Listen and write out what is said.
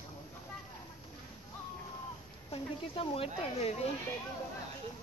Parece que está muerto el bebé.